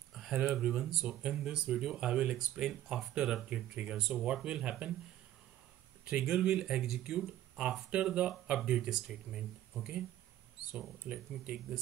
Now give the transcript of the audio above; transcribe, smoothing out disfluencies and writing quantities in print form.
Hello everyone, so in this video I will explain afterUpdate trigger. So what will happen? Trigger will execute after the update statement. Okay, so let me take this.